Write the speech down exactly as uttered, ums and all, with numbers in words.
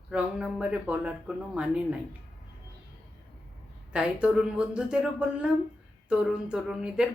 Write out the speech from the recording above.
রং নাম্বারে বলার কোনো মানে নাই। তাই তরুণ বন্ধুদেরও বললাম, তরুণ তরুণীদের।